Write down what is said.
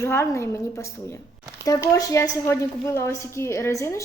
Гарна і мені пасує. Також я сьогодні купила ось такі резиночки.